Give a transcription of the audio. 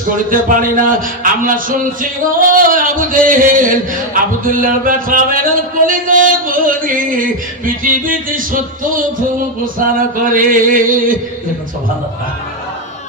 করতে পারি না। আমরা শুনছি ও আবু জেহেল, আব্দুল্লাহর বেটা বেড়ার কলিজার বলি পৃথিবীতে সত্য ধর্ম প্রচার করে। সুবহানাল্লাহ।